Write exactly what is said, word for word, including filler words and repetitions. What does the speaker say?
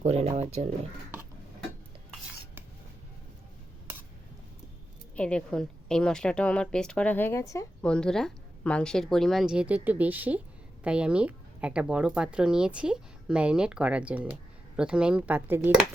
করে নেওয়ার জন্যে। এই দেখুন, এই মশলাটাও আমার পেস্ট করা হয়ে গেছে। বন্ধুরা, মাংসের পরিমাণ যেহেতু একটু বেশি, তাই আমি একটা বড় পাত্র নিয়েছি ম্যারিনেট করার জন্যে। প্রথমে আমি পাত্রে দিয়ে দিচ্ছি।